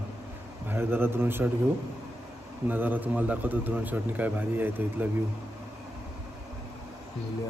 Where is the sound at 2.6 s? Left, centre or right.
Centre.